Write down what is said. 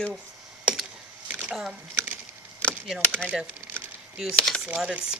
You know, kind of use the slotted.